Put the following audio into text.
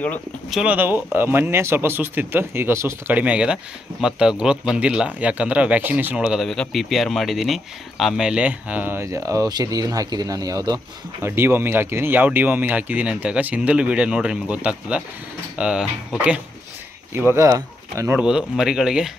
ಚಲೋ ಅದಾವು. ಮೊನ್ನೆ ಸ್ವಲ್ಪ ಸುಸ್ತಿತ್ತು, ಈಗ ಸುಸ್ತು ಕಡಿಮೆ ಆಗ್ಯದ ಮತ್ತು ಗ್ರೋತ್ ಬಂದಿಲ್ಲ. ಯಾಕಂದ್ರೆ ವ್ಯಾಕ್ಸಿನೇಷನ್ ಒಳಗದಾವ. ಈಗ PPR ಮಾಡಿದ್ದೀನಿ, ಆಮೇಲೆ ಔಷಧಿ ಇದನ್ನು ಹಾಕಿದ್ದೀನಿ ನಾನು, ಯಾವುದು ಡಿವಾರ್ಮಿಂಗ್ ಹಾಕಿದ್ದೀನಿ. ಯಾವ ಡಿವಾರ್ಮಿಂಗ್ ಹಾಕಿದ್ದೀನಿ ಅಂತ ಹಿಂದಲು ವೀಡಿಯೋ ನೋಡ್ರಿ, ನಿಮ್ಗೆ ಗೊತ್ತಾಗ್ತದೆ. ಓಕೆ, ಇವಾಗ ನೋಡ್ಬೋದು ಮರಿಗಳಿಗೆ.